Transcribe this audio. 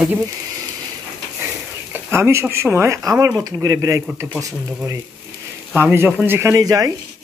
আমি সবসময় আমার মতন করে ব্রাই করতে পছন্দ করি। আমি যখন যেখানেই যাই।